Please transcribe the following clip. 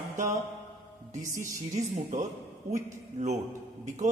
The DC series motor with load, because